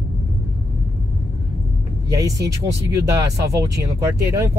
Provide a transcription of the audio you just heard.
E aí sim a gente conseguiu dar essa voltinha no quarteirão.